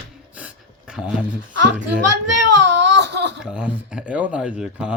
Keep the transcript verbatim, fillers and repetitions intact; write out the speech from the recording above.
간 아 그만 외워. 간 ionize. 간.